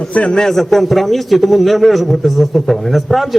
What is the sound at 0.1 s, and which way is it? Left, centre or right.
Speech, left.